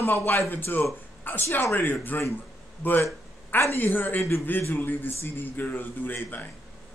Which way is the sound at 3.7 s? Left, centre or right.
Left.